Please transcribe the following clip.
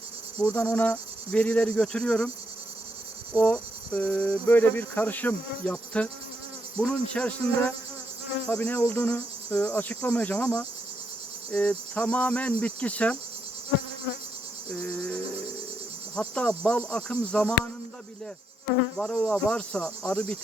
Buradan ona verileri götürüyorum. O böyle bir karışım yaptı. Bunun içerisinde tabii ne olduğunu açıklamayacağım ama tamamen bitkisel. Hatta bal akım zamanında bile varroa varsa arı.